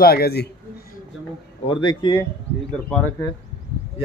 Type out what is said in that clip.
आ गया जी। और देखिए इधर पार्क है।